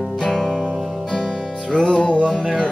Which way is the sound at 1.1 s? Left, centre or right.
Left.